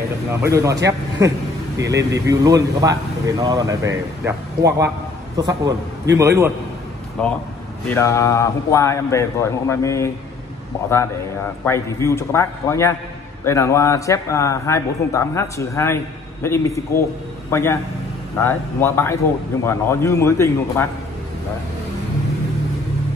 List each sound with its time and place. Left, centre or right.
0.3 s a man's voice: centre
1.8 s a man's voice: centre
7.2 s a man's voice: centre
11.6 s a man's voice: centre